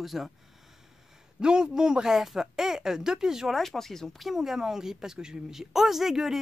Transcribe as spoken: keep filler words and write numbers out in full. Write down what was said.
Donc bon, bref. Et euh, depuis ce jour-là, je pense qu'ils ont pris mon gamin en grippe parce que j'ai osé gueuler.